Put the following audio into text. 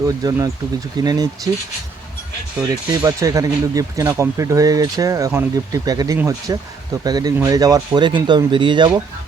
ওর জন্য একটু কিছু কিনে নিচ্ছি। তো দেখতেই পাচ্ছ এখানে কিন্তু গিফট কেনা কমপ্লিট হয়ে গেছে। এখন গিফটটি প্যাকেটিং হচ্ছে। তো প্যাকেটিং হয়ে যাওয়ার পরে কিন্তু আমি বেরিয়ে যাব।